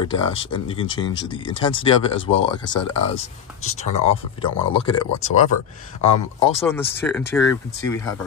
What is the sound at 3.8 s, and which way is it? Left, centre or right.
Speech, centre.